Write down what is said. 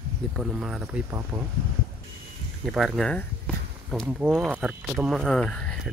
இப்போ நம்ம அதை போய் பார்ப்போம். இங்கே பாருங்கள், ரொம்ப அற்புதமாக.